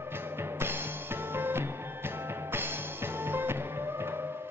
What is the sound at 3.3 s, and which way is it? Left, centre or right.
Music, right.